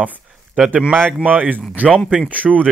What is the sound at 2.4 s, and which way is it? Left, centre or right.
Speech, left.